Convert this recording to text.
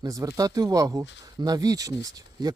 Не звертати увагу на вічність,